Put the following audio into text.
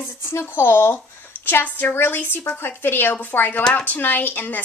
It's Nicole. Just a really super quick video before I go out tonight in this.